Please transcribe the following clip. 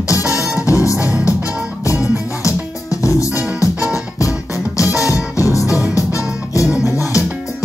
You stay into my life. You stay. You stay into my life.